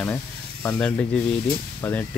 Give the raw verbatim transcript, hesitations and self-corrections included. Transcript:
പന്ത്രണ്ട് ഇഞ്ച് വീതി പതിനെട്ട്.